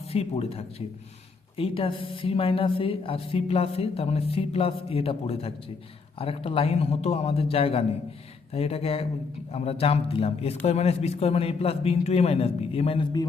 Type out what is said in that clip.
C পড়ে থাকছে। এইটা সি মাইনাস এ আর সি প্লাস এ, তার মানে সি প্লাস এটা পড়ে থাকছে। আর একটা লাইন হতো, আমাদের জায়গা নেই, তাই এটাকে আমরা জাম্প দিলাম। A square minus b square মানে a plus b into a minus b, a minus b।